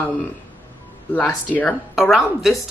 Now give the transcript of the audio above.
last year. Around this